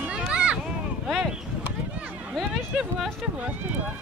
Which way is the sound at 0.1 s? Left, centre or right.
Centre.